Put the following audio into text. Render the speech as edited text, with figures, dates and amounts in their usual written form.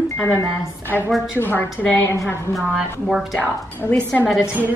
I'm a mess. I've worked too hard today and have not worked out. At least I meditated.